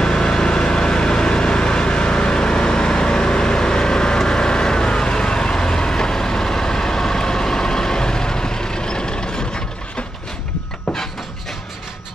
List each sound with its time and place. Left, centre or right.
0.0 s vehicle: left